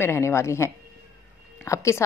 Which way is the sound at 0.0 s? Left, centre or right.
Left.